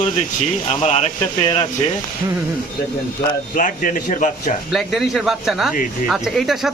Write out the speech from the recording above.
করে দিচ্ছি, আমার আরেকটা পেয়ার আছে, দেখেন ব্ল্যাক ডেনিশের বাচ্চা। ব্ল্যাক ডেনিশের বাচ্চা না? জি। আচ্ছা, এইটার সাথে।